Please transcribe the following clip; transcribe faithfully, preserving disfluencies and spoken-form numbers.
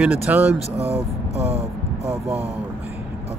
In the times of of of um, of